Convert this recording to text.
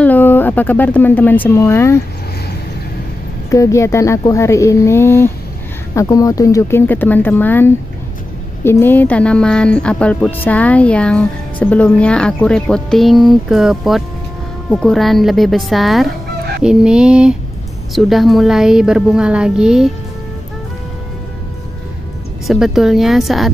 Halo, apa kabar teman-teman semua? Kegiatan aku hari ini, aku mau tunjukin ke teman-teman. Ini tanaman apel putsa yang sebelumnya aku repotting ke pot ukuran lebih besar. Ini sudah mulai berbunga lagi. Sebetulnya saat